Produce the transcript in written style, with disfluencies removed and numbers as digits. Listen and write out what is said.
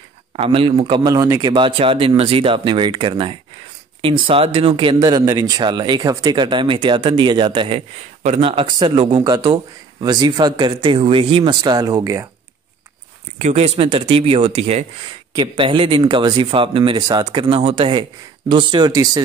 अमल मुकम्मल होने के बाद 4 दिन मज़ीद आपने वेट करना है। इन 7 दिनों के अंदर अंदर इंशाअल्लाह एक हफ़्ते का टाइम एहतियातन दिया जाता है, वरना अक्सर लोगों का तो वजीफ़ा करते हुए ही मसला हल हो गया। क्योंकि इसमें तरतीब ये होती है कि पहले दिन का वजीफ़ा आपने मेरे साथ करना होता है, दूसरे और तीसरे।